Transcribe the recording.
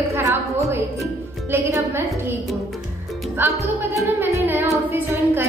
खराब हो गई थी, लेकिन अब मैं ठीक हूँ। आपको तो पता है ना, मैंने नया ऑफिस ज्वाइन कर